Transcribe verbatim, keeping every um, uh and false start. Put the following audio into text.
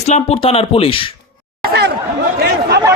ইসলামপুর থানার পুলিশ।